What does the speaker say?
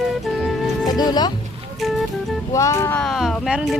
Sa dulo? Wow! Meron din.